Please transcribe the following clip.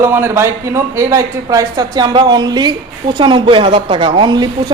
মানের বাইক কিনুন। এই বাইকটির প্রাইস চাচ্ছি আমরা অনলি 95,000 টাকা, অনলি।